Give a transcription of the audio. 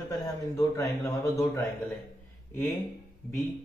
पहले हम इन दो ट्राइंगल, हमारे पास दो ट्राइंगल है A B।